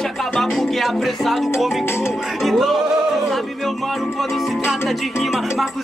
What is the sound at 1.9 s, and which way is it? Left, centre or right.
Music, left.